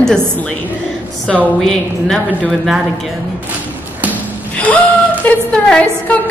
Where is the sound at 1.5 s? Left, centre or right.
Centre.